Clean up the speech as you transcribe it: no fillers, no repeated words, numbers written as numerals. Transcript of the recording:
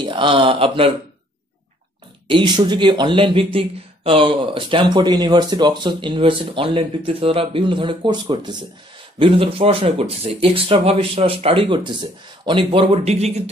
আপনার এই সুযোগে অনলাইন ভিত্তিক Stamford university, Oxford university online ভিত্তিতে তারা বিভিন্ন ধরনের কোর্স করতেছে, বিভিন্ন ধরনের পড়াশোনা করতেছে, এক্সট্রা ভাবে তারা স্টাডি করতেছে, অনেক বড় বড় ডিগ্রি কিন্তু।